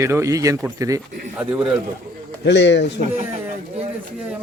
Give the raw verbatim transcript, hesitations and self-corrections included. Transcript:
ಈಗ ಏನು ಕೊಡ್ತೀರಿ? ಅದು ಇವ್ರು ಹೇಳ್ಬೇಕು. ಹೇಳಿ.